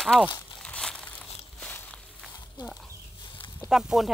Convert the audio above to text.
เอา ไปตำปูน